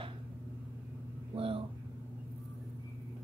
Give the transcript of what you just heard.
Well.